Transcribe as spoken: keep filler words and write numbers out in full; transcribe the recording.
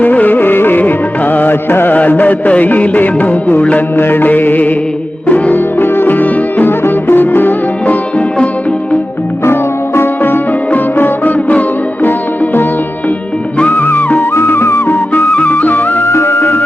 ആശാലതയിലെ മുകുളങ്ങളെ.